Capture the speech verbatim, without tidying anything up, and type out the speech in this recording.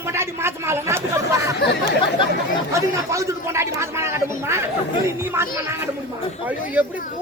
பொண்டாட்டி மாசமால நான் எப்படி கட்டுவேன்? அதுக்கு நான் பகுத்துட்டு பொண்டாட்டி மாசமா நான் கட்ட முடியுமா? இல்லை, நீ மாசமா நான் கட்ட முடியுமா? ஐயோ, எப்படி?